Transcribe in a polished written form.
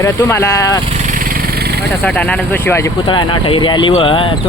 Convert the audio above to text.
तर तुम्हाला अठा सटा नाना जो शिवाजी पुतळा ना अठा रॅली व.